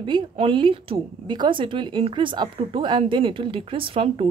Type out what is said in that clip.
Be only 2, because it will increase up to 2 and then it will decrease from 2.